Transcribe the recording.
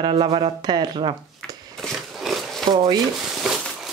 A lavare a terra. Poi.